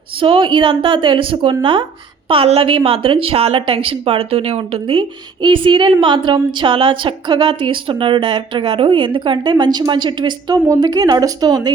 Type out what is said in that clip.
So ఇదంతా తెలుసుకున్న పల్లవి మాత్రం చాలా టెన్షన్ పడుతూనే ఉంటుంది. ఈ సీరియల్ మాత్రం చాలా చక్కగా తీస్తున్నారు డైరెక్టర్ గారు. ఎందుకంటే మంచి మంచి ట్విస్ట్తో ముందుకి నడుస్తూ ఉంది.